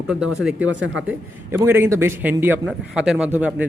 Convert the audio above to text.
Motor দেওয়া আছে দেখতে পাচ্ছেন হাতে, এবং এটা কিন্তু বেশ হ্যান্ডি, আপনার হাতের মাধ্যমে আপনি।